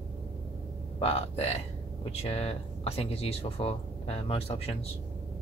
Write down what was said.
About there, which I think is useful for most options.